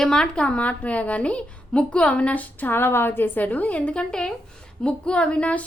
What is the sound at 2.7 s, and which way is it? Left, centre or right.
Speech, left.